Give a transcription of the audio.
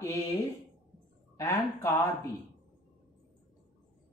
A and car B.